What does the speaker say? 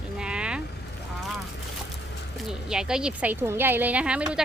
นี่นะ นี่ยายก็หยิบใส่ถุงใหญ่เลยนะคะ ไม่รู้จะ